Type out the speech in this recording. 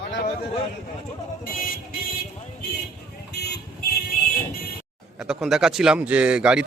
এতক্ষণ দেখাচ্ছিলাম যে গাড়ি।